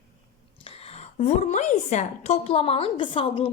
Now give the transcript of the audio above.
Vurma isə toplamanın qısaldılması.